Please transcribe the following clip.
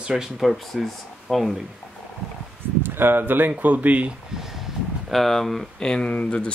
Demonstration purposes only. The link will be in the